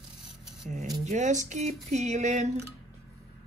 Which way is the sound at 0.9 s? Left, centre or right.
Right.